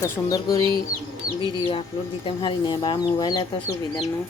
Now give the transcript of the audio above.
সুন্দর করে video upload দিতাম হারি না, বা মোবাইল এত সুবিধা না।